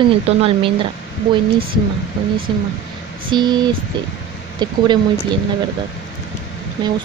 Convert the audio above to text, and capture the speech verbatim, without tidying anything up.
En el tono almendra. Buenísima, buenísima. Sí, este, te cubre muy bien, la verdad. Me gustó.